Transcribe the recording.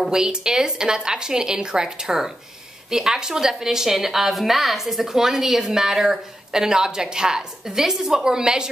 Weight is, and that's actually an incorrect term. The actual definition of mass is the quantity of matter that an object has. This is what we're measuring.